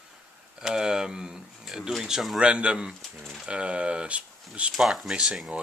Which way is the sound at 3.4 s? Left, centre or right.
Centre.